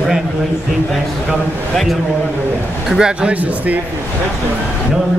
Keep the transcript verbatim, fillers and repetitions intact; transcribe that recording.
Congratulations, Steve. Thanks for coming. Thanks, everybody. Congratulations, Steve. Tell